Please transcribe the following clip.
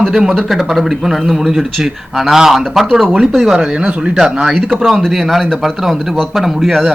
வந்துட்டு முதற்கட்ட படப்பிடிப்பு நடந்து முடிஞ்சிடுச்சு. ஆனா அந்த படத்தோட ஒளிப்பதிவாளர் என்ன சொல்லிட்டாருன்னா, இதுக்கப்புறம் வந்துட்டு என்னால் இந்த படத்துல வந்துட்டு ஒர்க் பண்ண முடியாது.